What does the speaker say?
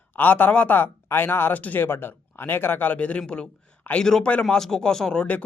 ఆ తర్వాత ఆయన అరెస్టు చేయబడ్డారు. అనేక రకాల బెదిరింపులు, 5 రూపాయల మాస్కు కోసం రోడ్డెక్కు.